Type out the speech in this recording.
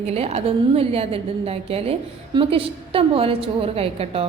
അതൊന്നും ഇല്ലാതെ ഇതുണ്ടാക്കിയാൽ നമുക്ക് ഇഷ്ടം പോലെ ചോറ് കഴിക്കട്ടോ.